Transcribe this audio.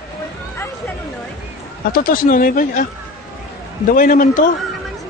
Ay, sila Nunoy? Ato to si Nonoy ba? Ah, daway naman to. Naman si